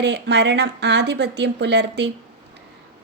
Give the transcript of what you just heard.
മരണം ആധിപത്യം പുലർത്തി.